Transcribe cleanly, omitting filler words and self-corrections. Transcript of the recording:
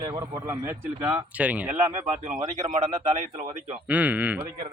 கூட போடலாம், மேய்ச்சலுக்கா. சரிங்க. எல்லாமே பாத்துக்கலாம். உதைக்கிற மாடம் தான் தலையத்துல உதைக்கும். ம் ம். உதைக்கிறது.